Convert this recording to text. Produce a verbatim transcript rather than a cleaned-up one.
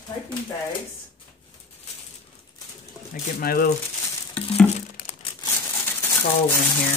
Piping bags. I get my little tall one here.